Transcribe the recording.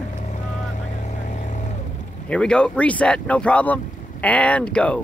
Here we go. Reset, no problem. And go.